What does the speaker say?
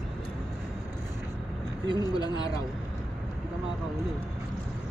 Yung walang araw. Hindi ka makakahuli.